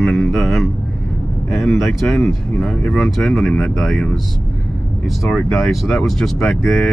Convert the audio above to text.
And they turned, you know, everyone turned on him that day. It was a historic day. So that was just back there.